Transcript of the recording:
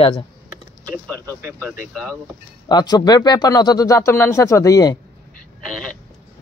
आज। पेपर तो पेपर देखा। अच्छा फिर पेपर ना होता तो जाते ना, सच बताइए।